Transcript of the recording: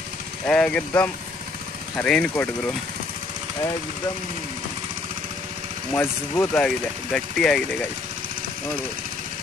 ಏಕದಮ್ rain coat ಗುರು, ಏಕದಮ್ ಮಜ್ಬೂತ್ ಆಗಿದೆ, ಗಟ್ಟಿಯಾಗಿದೆ guys, ನೋಡ್ಬೋದು.